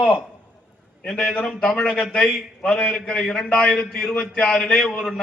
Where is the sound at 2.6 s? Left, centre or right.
Left.